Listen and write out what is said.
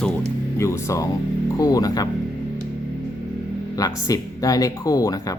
สูตรอยู่ 2 คู่นะครับ หลัก 10 ได้เลขคู่นะครับ